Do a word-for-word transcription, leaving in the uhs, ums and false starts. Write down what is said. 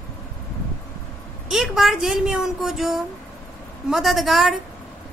एक बार जेल में उनको जो मददगार।